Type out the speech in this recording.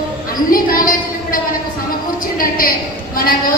అన్ని కాలేజీలు కూడా మనకు సమకూర్చిందంటే మన.